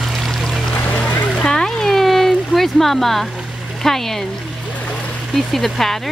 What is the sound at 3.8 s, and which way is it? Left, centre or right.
Speech, centre.